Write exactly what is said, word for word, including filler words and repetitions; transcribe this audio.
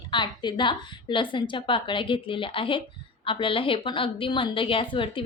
आठ ते दहा लसणच्या पाकळ्या घेतलेल्या आहेत. आपल्याला हे पण अगदी मंद गॅसवरती.